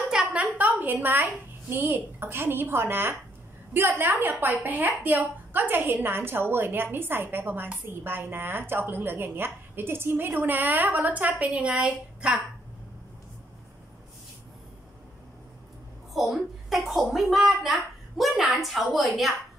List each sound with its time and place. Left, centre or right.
0.0 s a woman's voice: centre
16.1 s a woman's voice: centre